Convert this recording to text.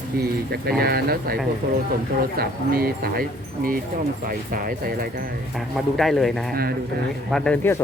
ขี่จักรยานแล้วใส่พวกโทรศัพท์มีสายมีช่องใส่สายใส่อะไรได้ มาดูได้เลยนะฮะ ดูได้ ตรงนี้มาเดินเที่ยว